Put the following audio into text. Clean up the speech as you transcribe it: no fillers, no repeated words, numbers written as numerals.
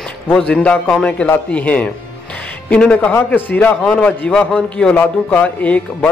वो ज़िंदा कौमें कहलाती हैं। इन्होंने कहा कि सीरा खान व जीवा खान की औलादों का एक बड़ा।